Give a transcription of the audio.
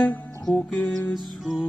고개.